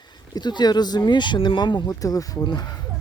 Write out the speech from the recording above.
І тут я розумію, що нема мого телефону.